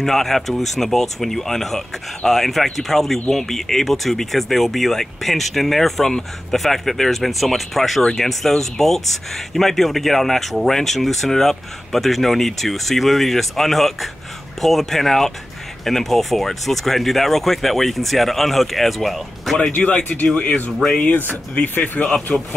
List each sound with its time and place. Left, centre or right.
0.0 s speech: centre
8.0 s speech: centre
19.7 s speech: left
22.0 s speech: centre